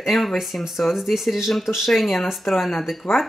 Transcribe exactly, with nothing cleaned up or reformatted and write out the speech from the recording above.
эм восемьсот. Здесь режим тушения настроен адекватно.